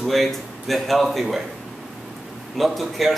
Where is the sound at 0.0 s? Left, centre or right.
Centre.